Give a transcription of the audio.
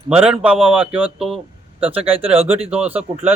मरण पावावा किंवा तो त्याचं काहीतरी अघटित हो असं कुठल्या.